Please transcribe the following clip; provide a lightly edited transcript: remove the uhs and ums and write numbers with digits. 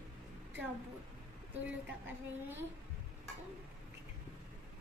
Cabut. Tu letak kat sini.